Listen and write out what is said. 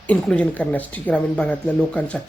Inclusion करण्यासाठी, ग्रामीण भागातल्या लोकांसाठी.